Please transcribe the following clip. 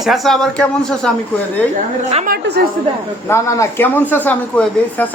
ছেঁচা আবার কেমন ছেঁচা আমি কয়ে দেই। আমার একটু শেষ। না না না, কেমন ছেঁচা আমি কয়ে দেই। ছেঁচা।